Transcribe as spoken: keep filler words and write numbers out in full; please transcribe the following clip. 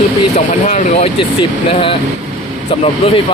คือปี สองพันห้าร้อยเจ็ดสิบ นะฮะ สำหรับรถไฟฟ้า